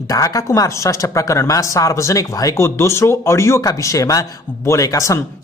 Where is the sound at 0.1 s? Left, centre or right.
Left.